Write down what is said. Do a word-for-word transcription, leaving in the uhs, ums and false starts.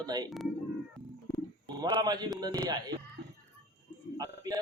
नाही. तुम्हाला माझी विनंती आहे. आता.